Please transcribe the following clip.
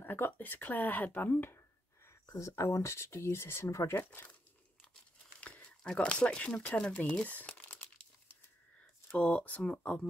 I got this Claire headband because I wanted to use this in a project. I got a selection of 10 of these for some of